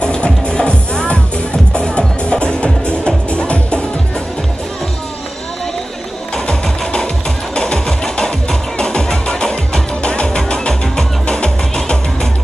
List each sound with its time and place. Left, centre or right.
0.0 s music: left
7.5 s music: left